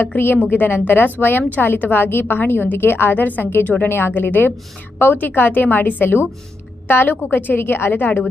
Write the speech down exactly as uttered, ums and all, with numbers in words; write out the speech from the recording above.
ಪ್ರಕ್ರಿಯೆ ಮುಗಿದ ನಂತರ ಸ್ವಯಂ ಚಾಲಿತವಾಗಿ ಪಹಣಿಯೊಂದಿಗೆ ಆಧಾರ್ ಸಂಖ್ಯೆ ಜೋಡಣೆಯಾಗಲಿದೆ. ಪೌತಿ ಖಾತೆ ಮಾಡಿಸಲು ತಾಲೂಕು ಕಚೇರಿಗೆ ಅಲೆದಾಡುವುದು.